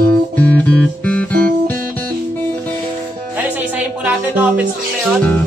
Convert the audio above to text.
Dahil isa-isahin po natin, no, open string na yun.